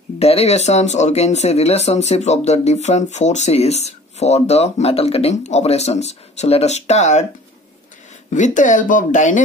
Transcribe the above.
derivations or can say relationships of the different forces for the metal cutting operations. So let us start. With the help of